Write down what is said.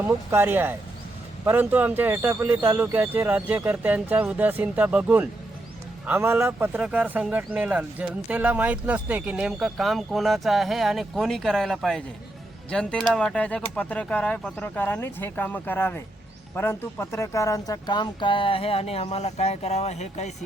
प्रमुख कार्य आहे. परंतु आमच्या एटापल्ली तालुक्याचे राज्यकर्त्यांच्या उदासीनता बघून आम्हाला पत्रकार संघटनेला, जनतेला माहीत नसते की नेमकं काम कोणाचं आहे आणि कोणी करायला पाहिजे. जनतेला वाटायचं की पत्रकार आहे, पत्रकारांनीच हे कामं करावे, परंतु पत्रकारांचं काम काय आहे आणि आम्हाला काय करावं हे काही.